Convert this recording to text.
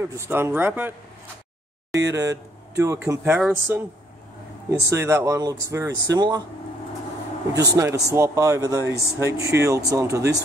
Just unwrap it. Here to do a comparison. You see that one looks very similar. We just need to swap over these heat shields onto this.